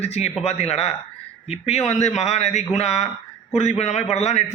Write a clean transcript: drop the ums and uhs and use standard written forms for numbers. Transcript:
சிரிச்சிங்க, இப்போ பார்த்தீங்களாடா? இப்பயும் வந்து மகாநதி, குணா, குருதி இந்த மாதிரி படம்லாம்.